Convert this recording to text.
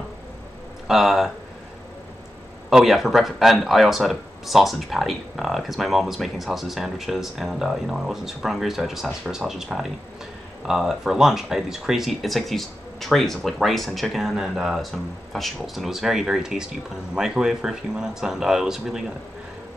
Oh yeah, for breakfast, and I also had a sausage patty, because my mom was making sausage sandwiches, and you know, I wasn't super hungry, so I just asked for a sausage patty. For lunch, I had these crazy, it's like these trays of like rice and chicken and some vegetables, and it was very, very tasty. You put it in the microwave for a few minutes, and it was really good.